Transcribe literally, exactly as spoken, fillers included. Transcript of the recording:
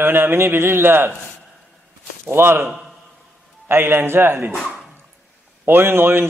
Önəmini bilirlər. Onlar əyləncə əhlidir. Oyun oyun.